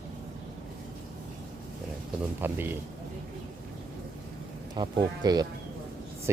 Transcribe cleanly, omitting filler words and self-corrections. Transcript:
ขนุนพันธุ์ดี ถ้าปลูกเกิด